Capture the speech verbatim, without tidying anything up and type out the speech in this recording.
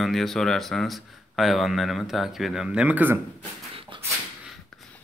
Diye sorarsanız hayvanlarımı takip ediyorum. Değil mi kızım?